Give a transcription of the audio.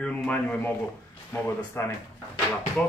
I onu manju je mogo da stane lako.